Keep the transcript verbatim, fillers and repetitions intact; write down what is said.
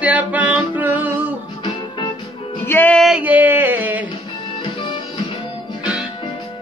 Step on through. Yeah, yeah.